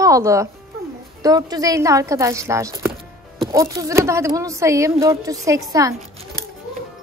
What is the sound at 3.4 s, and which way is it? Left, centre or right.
Music, centre.